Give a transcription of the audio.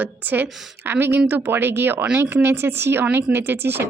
হচ্ছে। আমি কিন্তু পরে গিয়ে অনেক নেচেছি, অনেক নেচেছি।